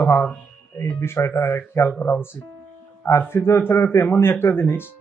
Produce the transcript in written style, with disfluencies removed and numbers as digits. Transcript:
হওয়ার এই বিষয়টা খেয়াল করা উচিত। আর ফিজিওথেরাপি এমনই একটা জিনিস।